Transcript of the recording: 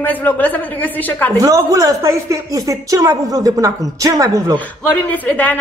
Filmez vlogul ăsta pentru că eu sunt șocată. Vlogul ăsta este cel mai bun vlog de până acum. Cel mai bun vlog. Vorbim despre Diana.